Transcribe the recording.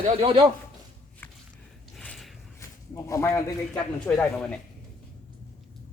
เดี๋ยวเดี๋ยวเดี๋ยว เอาไม้อันเล็กๆจัดมันช่วยได้ไหมวันนี้